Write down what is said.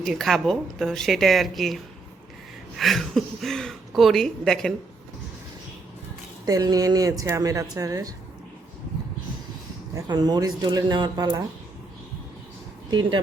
খাবো, তো সেটাই আর কি করি। দেখেন তেল নিয়ে নিয়েছে আমের আচারের, এখন মরিচ ডলে নেওয়ার পালা। তিনটা।